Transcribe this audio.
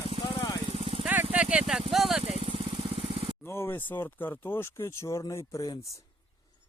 Стараюсь. Так, так і так, молодець. Новий сорт картошки "Чорний принц".